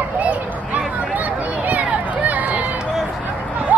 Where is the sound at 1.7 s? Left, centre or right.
Right.